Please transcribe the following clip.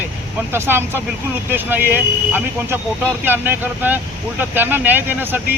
पण तसा आमचा बिलकुल उद्देश नाही आहे. आम्ही कोणत्या पोटावरती अन्याय करत नाही, उलट त्यांना न्याय देण्यासाठी.